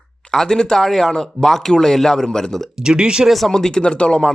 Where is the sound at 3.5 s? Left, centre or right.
Left.